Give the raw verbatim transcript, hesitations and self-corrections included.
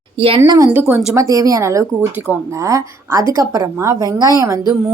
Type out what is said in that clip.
எண்ணெய் வந்து கொஞ்சமாக தேவையான அளவுக்கு ஊற்றிக்கோங்க. அதுக்கப்புறமா வெங்காயம் வந்து.